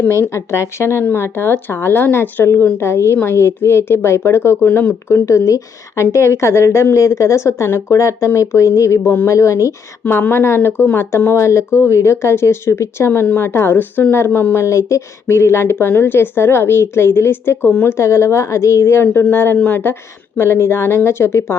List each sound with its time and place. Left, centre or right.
0.1 s speech: left
4.6 s speech: centre
5.0 s speech: left
10.0 s speech: left